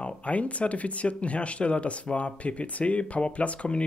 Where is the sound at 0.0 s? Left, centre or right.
Left.